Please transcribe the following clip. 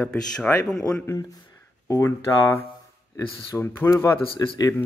Beschreibung unten. Und da ist es so ein Pulver, das ist eben